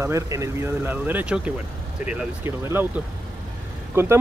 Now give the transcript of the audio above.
A ver en el video del lado derecho, que bueno, sería el lado izquierdo del auto. Contamos